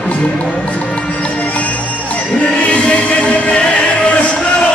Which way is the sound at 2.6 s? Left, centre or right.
Left.